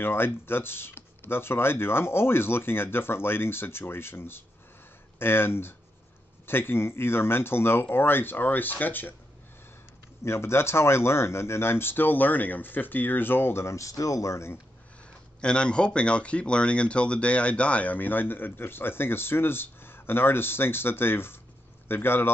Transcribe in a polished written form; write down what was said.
That's what I do. I'm always looking at different lighting situations and taking either mental note or I sketch it. But that's how I learn, and I'm still learning. I'm 50 years old and I'm still learning. And I'm hoping I'll keep learning until the day I die. I mean, I think as soon as an artist thinks that they've got it